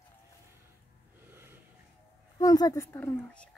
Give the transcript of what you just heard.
Вон с этой стороны.